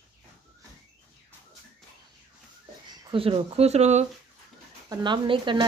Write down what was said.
खुश रहो, खुश रहो। प्रणाम नहीं करना।